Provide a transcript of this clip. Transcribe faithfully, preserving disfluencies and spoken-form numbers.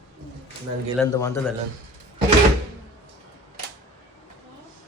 नाही गेला तर वांदा झाला.